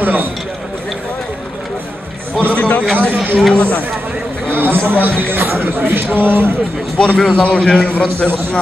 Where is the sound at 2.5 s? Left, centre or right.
Left.